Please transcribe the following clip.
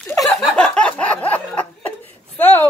So.